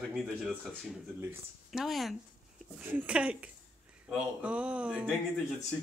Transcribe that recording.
Niet dat je dat gaat zien met dit licht. Nou en? Kijk. Wel, Oh. ik denk niet dat je het ziet.